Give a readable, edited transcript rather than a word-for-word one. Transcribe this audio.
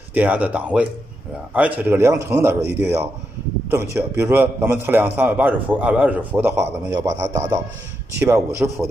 电压的档位，是吧？而且这个量程的时候一定要正确。比如说咱们测量380伏、220伏的话，咱们要把它达到750伏。